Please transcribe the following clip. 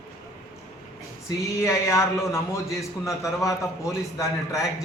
సిఈఐఆర్లో నమోదు చేసుకున్న తర్వాత పోలీస్ దాన్ని ట్రాక్.